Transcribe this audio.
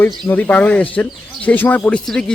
নদী পার হয়ে এসেছেন, সেই সময় পরিস্থিতি কি?